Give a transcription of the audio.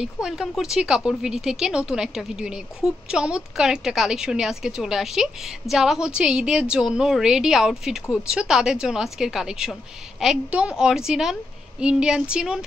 Welcome করছি কাপড় ভিডি থেকে নতুন একটা ভিডিও নিয়ে। খুব চমৎকার একটা কালেকশন নিয়ে আজকে চলে আসি। যারা হচ্ছে ঈদের জন্য রেডি আউটফিট খুঁজছো তাদের জন্য আজকের কালেকশন একদম original Indian chinon.